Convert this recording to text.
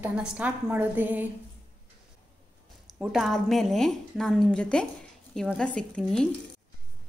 ಊಟನ ಸ್ಟಾರ್ಟ್ ಮಾಡೋದೇ. ಊಟ ಆದಮೇಲೆ ನಾನು ನಿಮ್ಮ ಜೊತೆ ಇವಾಗ ಸಿಗ್ತೀನಿ.